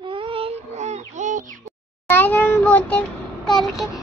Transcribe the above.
हम बोलते करके।